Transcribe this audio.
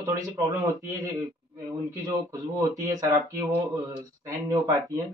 थोड़ी सी प्रॉब्लम होती है, उनकी जो खुशबू होती है शराब की वो सहन नहीं हो पाती है।